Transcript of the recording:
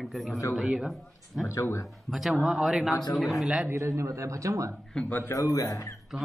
करके हमें बताइएगा। बचा हुआ। बचा हुआ। और एक नाम सुनने को मिला है, धीरज ने बताया, बचा हुआ। बचा हुआ है। तो।